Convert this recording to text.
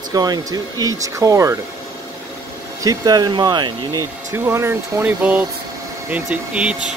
Going to each cord. Keep that in mind. You need 220 volts into each